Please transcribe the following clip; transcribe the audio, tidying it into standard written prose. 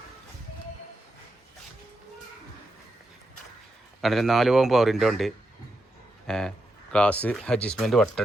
അങ്ങനെ 4 പോകാൻ power window ഉണ്ട്. ഗ്ലാസ് അഡ്ജസ്റ്റ്മെൻറ്റ് വട്ടം.